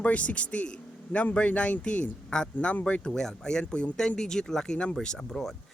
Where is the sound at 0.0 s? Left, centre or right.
Left.